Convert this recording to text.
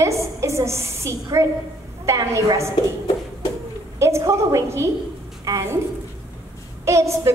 This is a secret family recipe. It's called a Winkie, and it's the